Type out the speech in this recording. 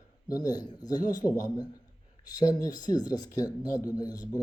Донеллі. За його словами, ще не всі зразки наданої зброї.